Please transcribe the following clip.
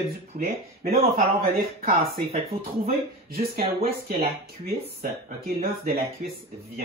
Du poulet. Mais là, il va falloir venir casser. Fait qu'il faut trouver jusqu'à où est-ce que la cuisse, OK, l'os de la cuisse vient.